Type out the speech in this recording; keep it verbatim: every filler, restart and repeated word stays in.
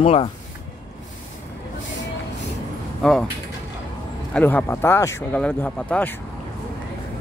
Vamos lá. Ó. Ali o Rapatacho, a galera do Rapatacho.